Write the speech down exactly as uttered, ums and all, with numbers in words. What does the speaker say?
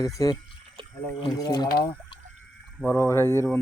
গেছে। হ্যালো বন্ধুরা, দাঁড়াও। বড় সাইজের।